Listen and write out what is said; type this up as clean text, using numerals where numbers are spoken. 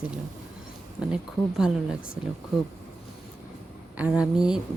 মানে খুব ভালো লাগছিল, খুব। আর আমি।